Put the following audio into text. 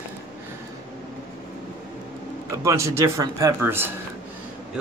A bunch of different peppers.